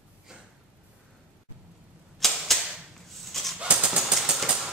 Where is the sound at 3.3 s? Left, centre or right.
Centre.